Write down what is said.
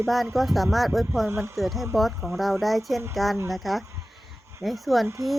บ้านก็สามารถอวยพรวันเกิดให้บอสของเราได้เช่นกันนะคะ ในส่วนที่